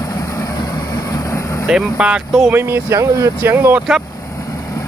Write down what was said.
เต็มปากตู้ไม่มีเสียงอืดเสียงโหลดครับ